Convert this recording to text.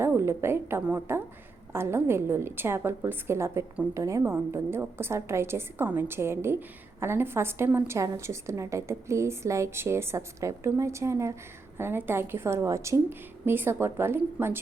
ఉల్లిపాయ, టమోటా, అల్లం, వెల్లుల్లి. చేపల పులుసుకి ఇలా పెట్టుకుంటూనే బాగుంటుంది. ఒక్కసారి ట్రై చేసి కామెంట్ చేయండి. అలానే ఫస్ట్ టైం మన ఛానల్ చూస్తున్నట్టయితే please like, share, subscribe to my channel. అలానే thank you for watching. Me support వల్ల మంచి.